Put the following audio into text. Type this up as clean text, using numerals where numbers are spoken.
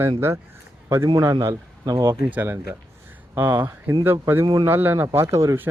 சேலஞ்சில் 13ஆம் நாள் நம்ம வாக்கிங் சேலஞ்சில். இந்த 13 நாளில் நான் பார்த்த ஒரு விஷயம்.